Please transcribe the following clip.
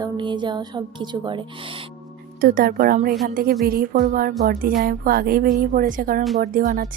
নিয়ে যাও, সব কিছু করে। তো তারপর আমরা এখান থেকে বেরিয়ে পড়বো। আর বড়দি জামাইবাবু আগেই বেরিয়ে পড়েছে, কারণ বড়দি বানাচ্ছে।